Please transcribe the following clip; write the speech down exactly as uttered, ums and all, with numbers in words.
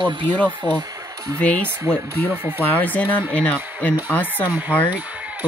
A beautiful vase with beautiful flowers in them and a, an awesome heart.